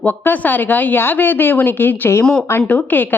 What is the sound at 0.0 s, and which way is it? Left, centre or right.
Speech, left.